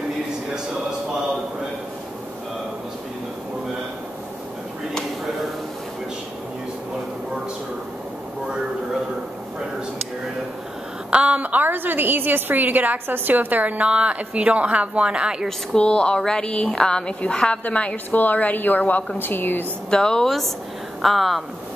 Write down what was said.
You need is the SLS file to print. Must be in the format. A 3D printer, which you can use the one at the Works or Royer or their other printers in the area. Ours are the easiest for you to get access to if there are not, if you don't have one at your school already. If you have them at your school already, you are welcome to use those.